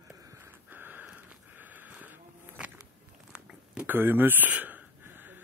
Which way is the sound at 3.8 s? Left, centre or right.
Right.